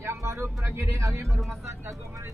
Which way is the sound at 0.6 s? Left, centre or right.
Right.